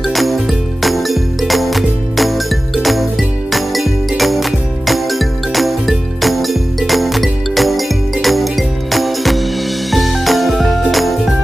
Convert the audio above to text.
(no speech)